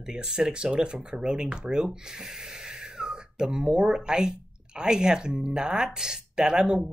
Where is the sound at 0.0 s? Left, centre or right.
Centre.